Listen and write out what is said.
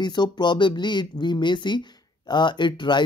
So probably we may see it rise.